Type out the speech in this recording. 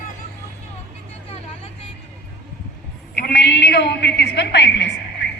ఇప్పుడు మెల్లిగా ఊపిరి తీసుకొని పైకి లేస్తాం.